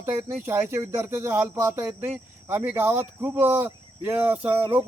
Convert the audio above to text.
येत नाही, शाळेच्या विद्यार्थ्याचे हाल पाहता येत नाही. आम्ही गावात खूप लोक.